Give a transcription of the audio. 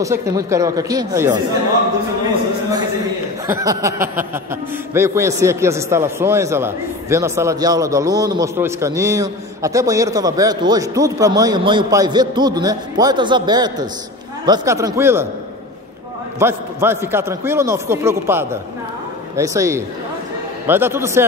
Você que tem muito carioca aqui? Aí, ó. Veio conhecer aqui as instalações, olha lá. Vendo a sala de aula do aluno, mostrou o escaninho. Até banheiro estava aberto hoje, tudo para mãe, mãe e o pai ver tudo, né? Portas abertas. Vai ficar tranquila? Vai ficar tranquila ou não? Ficou preocupada? Não. É isso aí. Vai dar tudo certo.